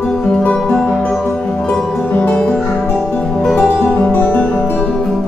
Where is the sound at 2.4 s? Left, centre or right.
Centre.